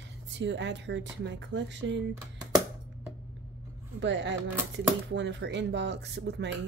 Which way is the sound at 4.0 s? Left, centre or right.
Right.